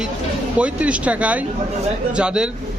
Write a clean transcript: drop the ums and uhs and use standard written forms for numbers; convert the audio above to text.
35 টাকায় যাদের।